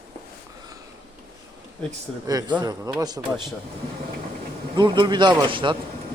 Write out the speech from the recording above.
Ekstra kuruda Ekstra kuruda başladı. Başlattım. Durdur, bir daha başlat.